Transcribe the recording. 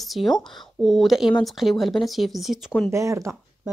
ودائما تقليوها البنات هي في الزيت تكون باردة.